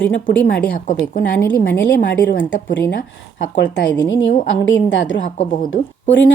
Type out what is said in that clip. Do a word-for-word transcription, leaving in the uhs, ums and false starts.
ಪುರಿನ ಪುಡಿ ಮಾಡಿ ಹಾಕ್ಕೋಬೇಕು. ನಾನಿಲ್ಲಿ ಮನೇಲೇ ಮಾಡಿರುವಂಥ ಪುರಿನ ಹಾಕ್ಕೊಳ್ತಾ ಇದ್ದೀನಿ. ನೀವು ಅಂಗಡಿಯಿಂದಾದರೂ ಹಾಕ್ಕೋಬಹುದು. ಪುರಿನ.